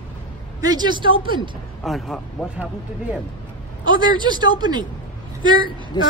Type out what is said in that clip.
They just opened. And what happened to them? Oh, they're just opening. They're.